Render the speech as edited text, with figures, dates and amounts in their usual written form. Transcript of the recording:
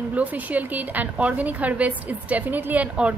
Glow Facial Kit, and Organic Harvest is definitely an